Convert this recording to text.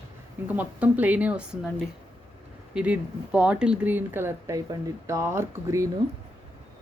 ఇంకా మొత్తం ప్లెయినే వస్తుందండి. ఇది bottle green colour type అండి, డార్క్ గ్రీను.